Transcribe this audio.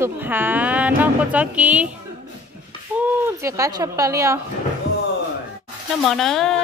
Sụp hà nó có gió kí. Ô, chỉ cá chập ba liao. Nó mở nữa.